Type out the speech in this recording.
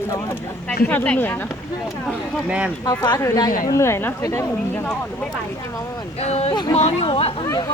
ดูเหนื่อยนะ แน่น เอาฟ้าเธอได้ดูเหนื่อยนะเธอได้มุมยัง มองอยู่ว่า